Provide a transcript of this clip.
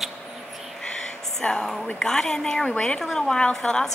So we got in there, we waited a little while, filled out